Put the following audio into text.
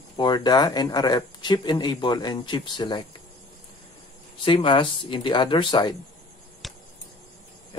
For the NRF chip enable and chip select. Same as in the other side.